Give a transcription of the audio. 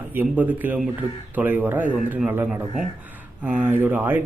80 kilometre தொலைவு வர இது வந்துட்டு நல்லா நடக்கும். இதோட ஆயில்.